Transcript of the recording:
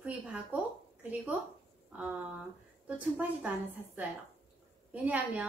구입하고, 그리고 또 청바지도 하나 샀어요. 왜냐하면